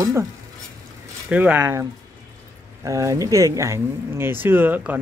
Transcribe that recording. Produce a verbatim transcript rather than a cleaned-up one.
Thôi. Thế và à, những cái hình ảnh ngày xưa còn.